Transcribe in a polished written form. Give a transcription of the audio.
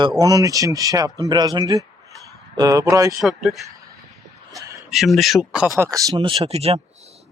Onun için şey yaptım biraz önce. Burayı söktük. Şimdi şu kafa kısmını sökeceğim.